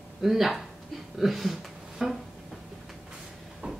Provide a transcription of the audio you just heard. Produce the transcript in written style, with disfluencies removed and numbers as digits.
No.